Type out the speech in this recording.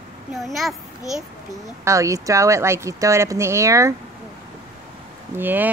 No, not frisbee. Oh, you throw it like you throw it up in the air? Yeah.